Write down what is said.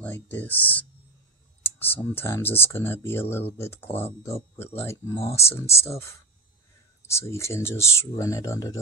Like this. Sometimes it's gonna be a little bit clogged up with like moss and stuff, so you can just run it under the